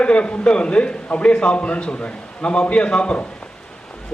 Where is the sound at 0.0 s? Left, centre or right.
Left.